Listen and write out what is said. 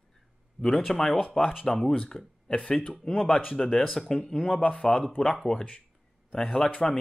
Durante a maior parte da música, é feito uma batida dessa com um abafado por acorde. Então é relativamente